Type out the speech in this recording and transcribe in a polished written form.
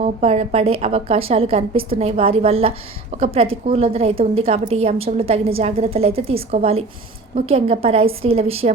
పడే అవకాశాలు కనిపిస్తున్నాయి. వారి వల్ల ఒక ప్రతికూలత అయితే ఉంది కాబట్టి ఈ అంశంలో తగిన జాగ్రత్తలు అయితే తీసుకోవాలి. ముఖ్యంగా పరాయి స్త్రీల విషయం.